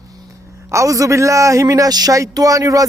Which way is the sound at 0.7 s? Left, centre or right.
Right.